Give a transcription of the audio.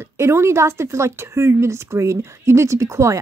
It only lasted for like 2 minutes, Green. You need to be quiet.